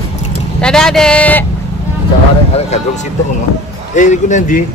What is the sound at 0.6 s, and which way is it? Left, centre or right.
Speech, centre.